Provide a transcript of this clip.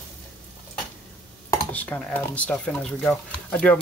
Just kind of adding stuff in as we go. I do have